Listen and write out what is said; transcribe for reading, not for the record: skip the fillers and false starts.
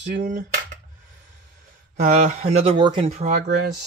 Soon. Another work in progress.